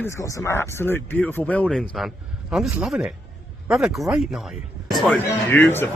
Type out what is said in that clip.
It's got some absolute beautiful buildings, man. I'm just loving it. We're having a great night. This one is beautiful.